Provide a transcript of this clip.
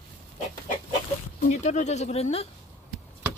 이게 떨어져서 그랬나?